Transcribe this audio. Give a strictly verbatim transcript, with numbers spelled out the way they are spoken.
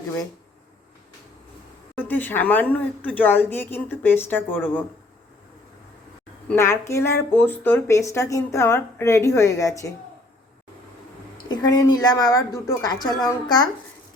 লাগবে। সামান্য একটু জল দিয়ে কিন্তু পেস্টটা করব। নারকেল আর পোস্তর পেস্টটা কিন্তু আমার রেডি হয়ে গেছে। এখানে নিলাম আবার দুটো কাঁচা লঙ্কা।